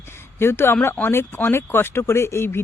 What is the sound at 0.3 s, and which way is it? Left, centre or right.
Speech, left.